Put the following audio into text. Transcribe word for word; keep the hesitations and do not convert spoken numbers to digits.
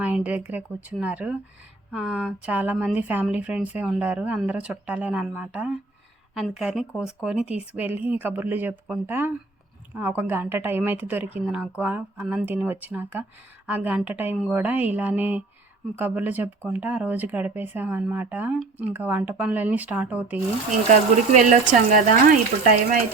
మా ఇంటి దగ్గరే కూర్చున్నారు. చాలామంది ఫ్యామిలీ ఫ్రెండ్సే ఉండారు, అందరూ చుట్టాలేనమాట. అందుకని కోసుకొని తీసుకువెళ్ళి కబుర్లు చెప్పుకుంటా ఒక గంట టైం అయితే దొరికింది నాకు అన్నం తిని వచ్చినాక. ఆ గంట టైం కూడా ఇలానే కబుర్లు చెప్పుకుంటా ఆ రోజు గడిపేసామన్నమాట. ఇంకా వంట పనులన్నీ స్టార్ట్ అవుతాయి. ఇంకా గుడికి వెళ్ళొచ్చాం కదా, ఇప్పుడు టైం అయితే.